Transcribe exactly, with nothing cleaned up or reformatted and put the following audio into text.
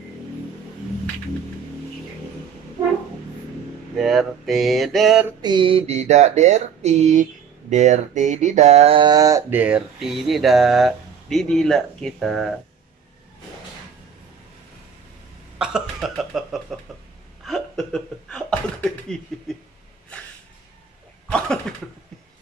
Dirty, dirty, dida dirty. Dirty, dida, dirty, dida. Didi la kita. Agoy.